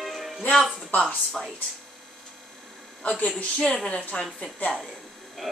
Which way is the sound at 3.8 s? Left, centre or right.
Left.